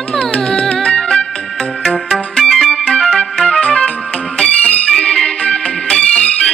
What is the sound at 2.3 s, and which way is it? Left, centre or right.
Music, centre.